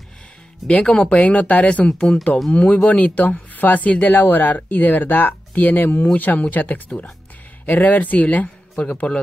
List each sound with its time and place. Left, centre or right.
0.7 s speech: left
2.5 s speech: left
4.1 s speech: left